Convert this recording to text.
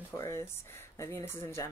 Taurus. My Venus is in Gemini.